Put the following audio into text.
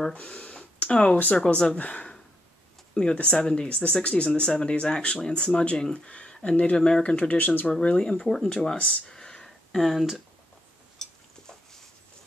Oh, circles of, the 70s, the 60s and the 70s actually, and smudging and Native American traditions were really important to us. And